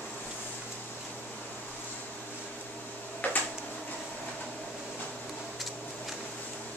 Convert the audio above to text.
(no speech)